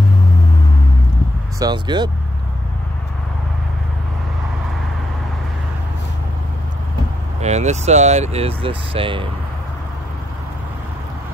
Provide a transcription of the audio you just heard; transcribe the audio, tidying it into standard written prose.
Sounds good. And this side is the same.